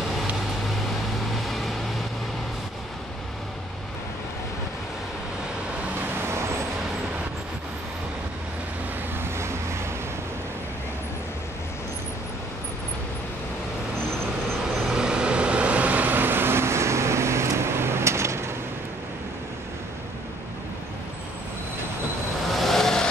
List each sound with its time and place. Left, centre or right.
9.2 s vehicle: right
14.9 s vehicle: centre; by 18.4 s right
22.5 s vehicle: centre